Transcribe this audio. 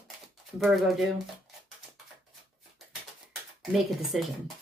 Virgo do? Make a decision.